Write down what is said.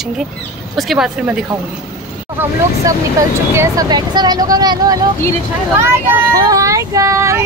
उसके बाद फिर मैं दिखाऊंगी। हम लोग सब निकल चुके हैं, सब बैठे, सब हेलो करो, hello hello, hi guys.